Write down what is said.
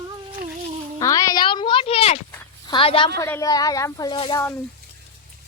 હા, એ જવાનું હો ઠેઠ. હા, જામફળ લેવા, આ જામફળ લેવા જવાનું.